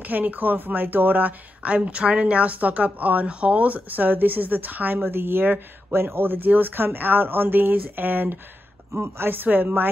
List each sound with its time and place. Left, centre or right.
0.0 s speech: right
5.0 s speech: right
8.9 s speech: right
9.3 s speech: right